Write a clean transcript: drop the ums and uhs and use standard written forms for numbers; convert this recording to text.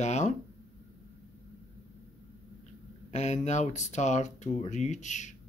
Down, and now it starts to reach.